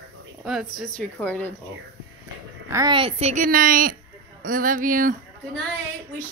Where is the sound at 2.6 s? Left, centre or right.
Centre; by 5.1 s right.